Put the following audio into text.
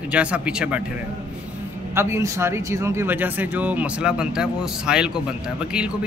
जैसा पीछे बैठे हुए हैं। अब इन सारी चीज़ों की वजह से जो मसला बनता है वो साइल को बनता है, वकील को भी।